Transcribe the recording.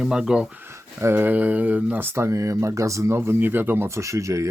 Nie ma go na stanie magazynowym, nie wiadomo, co się dzieje.